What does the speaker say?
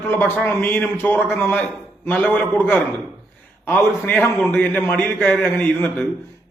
ഭക്ഷണം, മീനും ചോറൊക്കെ നല്ലപോലെ കൊടുക്കാറുണ്ട്. ആ ഒരു സ്നേഹം കൊണ്ട് എന്റെ മടിയിൽ കയറി അങ്ങനെ ഇരുന്നിട്ട്.